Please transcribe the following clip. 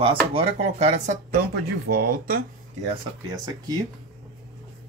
Passo agora é colocar essa tampa de volta, que é essa peça aqui.